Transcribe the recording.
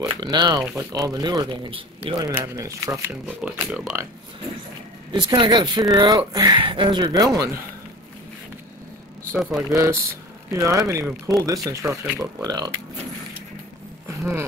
But now, like all the newer games, you don't even have an instruction booklet to go by. You just kind of got to figure out as you're going. Stuff like this. You know, I haven't even pulled this instruction booklet out.